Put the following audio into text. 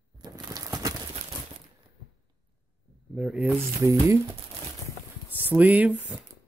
There is the sleeve.